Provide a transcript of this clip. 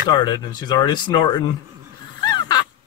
Started, and she's already snorting.